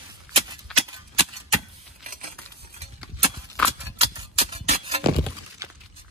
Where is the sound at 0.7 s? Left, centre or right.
Centre.